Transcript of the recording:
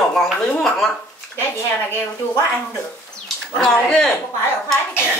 Ngon miếng mặn á. Cái chị heo này kêu chua quá ăn không được. Ngon ghê. Không phải là phái.